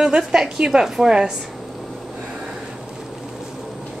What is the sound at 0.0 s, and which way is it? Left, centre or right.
A woman's voice, centre.